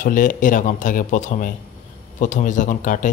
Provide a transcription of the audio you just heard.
আসলে এরকম থাকে প্রথমে প্রথমে যখন কাটে।